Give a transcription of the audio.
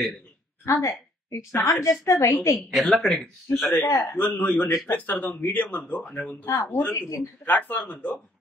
ಅದೇ, it's not just the writing. ಎಲ್ಲ ಕಡೆ. ಇವನ್ ನೆಟ್ಫ್ಲಿಕ್ಸ್ ತರದ ಒಂದು ಮೀಡಿಯಂ ಒಂದು, ಅಂದ್ರೆ ಒಂದು OTT. Platform ಒಂದು.